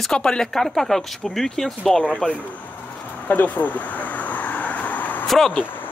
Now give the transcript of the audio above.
Diz que o aparelho é caro pra caralho, tipo 1.500 dólares no aparelho. Cadê o Frodo? Frodo!